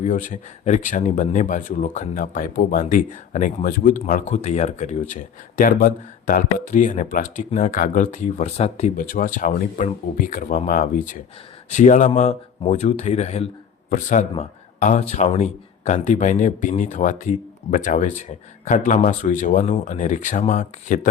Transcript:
છે. રિક્ષાની બંને બાજુ લોખંડના પાઇપો બાંધી અને એક મજબૂત માળખું તૈયાર કર્યું છે. ત્યારબાદ તાલપત્રી અને પ્લાસ્ટિકના કાગળથી વરસાદથી બચવા છાવણી પણ ઊભી કરવામાં આવી છે. શિયાળામાં મોજું થઈ રહેલ વરસાદમાં આ છાવણી કાંતિભાઈને ભીની થવાથી બચાવે છે. ખાટલામાં સૂઈ જવાનું અને રિક્ષામાં ખેતર.